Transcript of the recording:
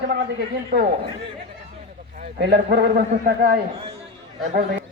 সীমানার দিকে, কিন্তু ফিল্ডার পুরোপুরি প্রস্তুত থাকায় বল।